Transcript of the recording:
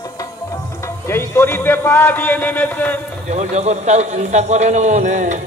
যেই তরিতে পা দিয়ে নেমেছে, জগৎটাও চিন্তা করেন মনে।